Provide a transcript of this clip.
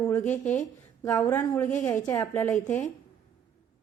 हुळगे हे गावरान हुळगे घ्यायचे आहे आपल्याला इथे.